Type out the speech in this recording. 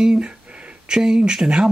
Changed and how